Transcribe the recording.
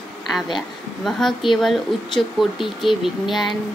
આવ્યા. वह केवल उच्च कोटि के विज्ञान।